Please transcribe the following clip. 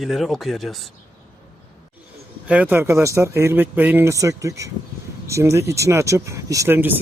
Bilgileri okuyacağız. Evet arkadaşlar, airbag beynini söktük. Şimdi içini açıp işlemcisi.